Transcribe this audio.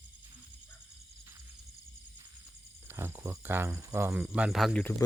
ทางครัวกลางก็บ้านพักยูทูบเบอร์